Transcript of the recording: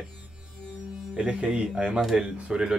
El eje Y, además del sobre el